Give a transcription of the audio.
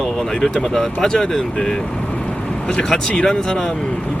거나 이럴 때마다 빠져야 되는데 사실 같이 일하는 사람.